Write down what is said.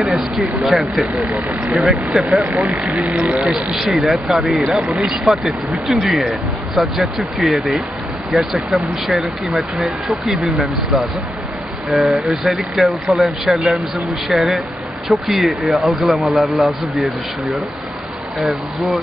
Eski kenti. Göbeklitepe 12 bin yıllık geçmişiyle, tarihiyle bunu ispat etti bütün dünyaya. Sadece Türkiye'ye değil. Gerçekten bu şehrin kıymetini çok iyi bilmemiz lazım. Özellikle Urfalı hemşerilerimizin bu şehri çok iyi algılamaları lazım diye düşünüyorum. Bu